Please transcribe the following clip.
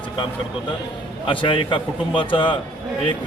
काम करत होतं. अशा एका कुटुंबाचा एक.